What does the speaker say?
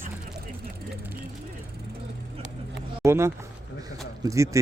Вона.